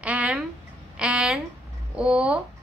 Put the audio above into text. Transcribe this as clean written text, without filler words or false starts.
M N O.